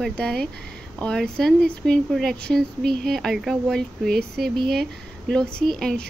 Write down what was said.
करता है और सन स्क्रीन प्रोटेक्शंस भी है, ultra violet rays से भी है, ग्लोसी एंड।